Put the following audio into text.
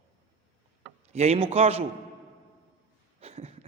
Я йому кажу.